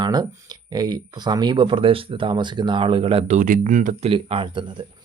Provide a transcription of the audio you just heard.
ഈ സമീപ പ്രദേശത്ത് താമസിക്കുന്ന ആളുകളെ ദുരന്തത്തിൽ ആഴ്ത്തുന്നത്.